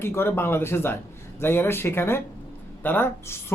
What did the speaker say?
কি করে, বাংলাদেশে যায়, যাইয়ারে সেখানে তারা।